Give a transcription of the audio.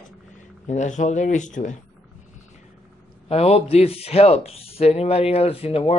And that's all there is to it. I hope this helps anybody else in the world.